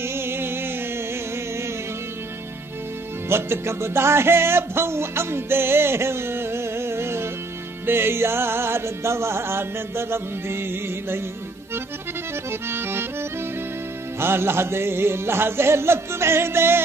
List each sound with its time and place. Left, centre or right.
0.0 s music: right
3.3 s music: right
12.4 s accordion: right
14.2 s music: right